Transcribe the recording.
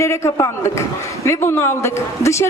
Kapandık ve bunaldık. Dışarı